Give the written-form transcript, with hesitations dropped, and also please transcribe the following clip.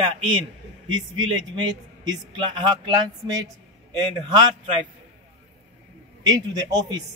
In his village mate, her classmate, and her tribe into the office.